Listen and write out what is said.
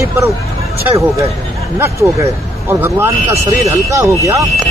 पर क्षय हो गए, नष्ट हो गए और भगवान का शरीर हल्का हो गया।